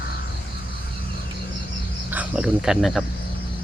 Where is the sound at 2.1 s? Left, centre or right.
Centre.